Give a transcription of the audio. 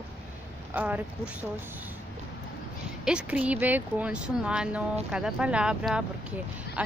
recursos. Escribe con su mano cada palabra porque